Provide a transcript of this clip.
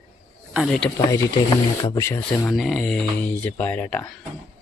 আর এটা পায়রিটা এখানে একা বসে আছে, মানে এই যে পায়রাটা।